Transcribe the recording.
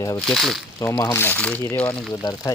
હવે કેટલું ચોમાસામાં બેસી રહેવાનું જ વધારે થાય.